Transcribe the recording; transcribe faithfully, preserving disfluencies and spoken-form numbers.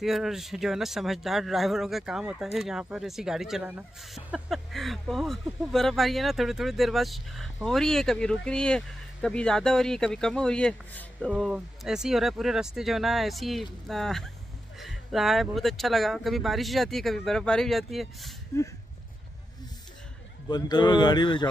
और जो है ना समझदार ड्राइवरों का काम होता है यहाँ पर ऐसी गाड़ी चलाना। ओ बर्फ़ आ रही है ना, थोड़ी थोड़ी देर बाद हो रही है, कभी रुक रही है, कभी ज़्यादा हो रही है, कभी कम हो रही है, तो ऐसे ही हो रहा है पूरे रास्ते जो है ना ऐसी रहा है। बहुत अच्छा लगा, कभी बारिश हो जाती है, कभी बर्फ़बारी हो जाती है। बंदर गाड़ी में।